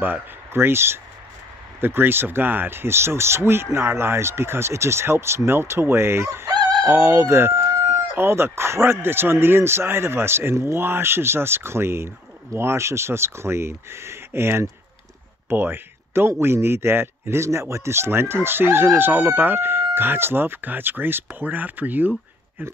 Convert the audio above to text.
About grace, the grace of God is so sweet in our lives because it just helps melt away all the crud that's on the inside of us and washes us clean, washes us clean. And boy, don't we need that? And isn't that what this Lenten season is all about? God's love, God's grace poured out for you and